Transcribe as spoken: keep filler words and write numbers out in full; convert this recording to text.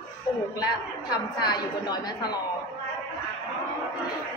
ปลูกและทำชาอยู่บนดอยแม่สลอง